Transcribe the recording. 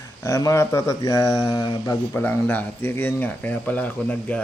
Mga totot, bago pala ang lahat. Yan nga, kaya pala ako nag